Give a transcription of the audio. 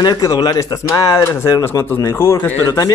Tener que doblar estas madres, hacer unos cuantos menjurjes, pero también